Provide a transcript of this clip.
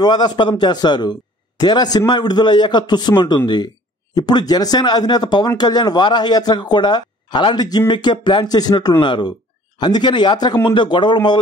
వివాదాస్పదం చేస్తారు. తీరా సినిమా విడుదలయ్యాక తుస్సుమంటుంది. ఇప్పుడు జనసేన అధినేత పవన్ కళ్యాణ్ వారాహి యాత్రకు కూడా అలాంటి జిమ్మిక్కే ప్లాన్ చేసినట్లున్నారు. అందుకనే యాత్రకు ముందే గొడవలు.